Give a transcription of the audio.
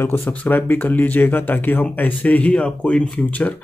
को सब्सक्राइब भी कर लीजिएगा ताकि हम ऐसे ही आपको इन फ्यूचर।